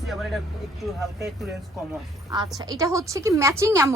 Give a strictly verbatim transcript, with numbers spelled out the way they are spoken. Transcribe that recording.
আবার এটা একটু হালকা একটু রেঞ্জ কম আছে। আচ্ছা, এটা হচ্ছে কি ম্যাচিং।